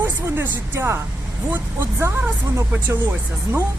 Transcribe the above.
Ось воно життя. От зараз воно почалося знов.